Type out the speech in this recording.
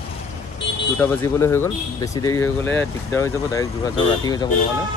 2টা বাজিবলৈ হৈ গ'ল, বেছি দেৰি হৈ গ'লে দিগদাৰ হৈ যাব, ডাইৰেক্ট যোৰহাট যাওঁ, ৰাতি হৈ যাব নহ'লে।